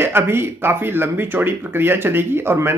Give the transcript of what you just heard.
अभी काफी लंबी चौड़ी प्रक्रिया चलेगी और मैंने